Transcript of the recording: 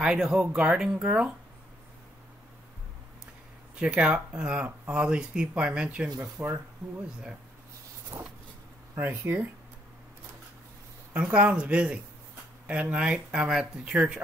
Idaho Garden Girl. Check out all these people I mentioned before. Who was that? Right here. Uncle Allan's busy. At night, I'm at the church.